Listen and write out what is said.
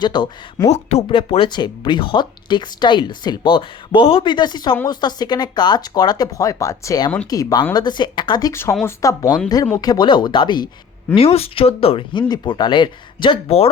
কার্যত মুখ থুবড়ে পড়েছে বৃহৎ টেক্সটাইল শিল্প। বহু বিদেশি সংস্থা সেখানে কাজ করাতে ভয় পাচ্ছে। এমনকি বাংলাদেশে একাধিক সংস্থা বন্ধের মুখে বলেও দাবি নিউজ 14-র হিন্দি পোর্টালের, যা বড়।